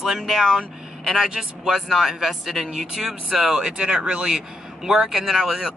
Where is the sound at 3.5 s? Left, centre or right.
Centre.